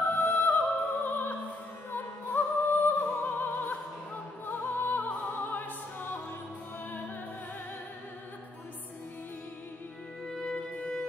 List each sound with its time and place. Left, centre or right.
0.2 s music: left
1.9 s opera: left
4.5 s music: left
5.2 s opera: left
10.2 s music: centre